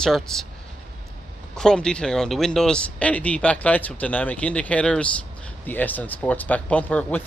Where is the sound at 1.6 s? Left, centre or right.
Centre.